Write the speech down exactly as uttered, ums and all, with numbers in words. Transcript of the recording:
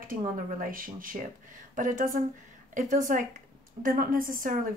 On the relationship, but it doesn't, it feels like they're not necessarily